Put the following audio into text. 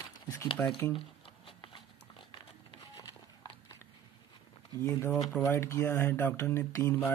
इसकी पैकिंग। ये दवा प्रोवाइड किया है डॉक्टर ने 3 बार।